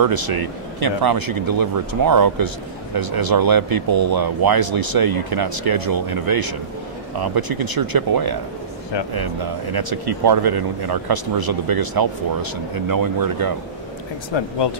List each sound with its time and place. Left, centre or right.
0.0 s speech: right
14.3 s speech: left